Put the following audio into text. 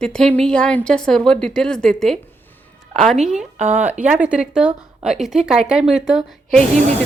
तिथे मी यांच्या सर्व डिटेल्स देते आणि या व्यतिरिक्त इथे काय काय मिळतं हेही मी.